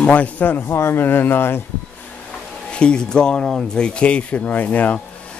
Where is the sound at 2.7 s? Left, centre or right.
Centre.